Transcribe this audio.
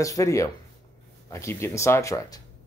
This video, I keep getting sidetracked.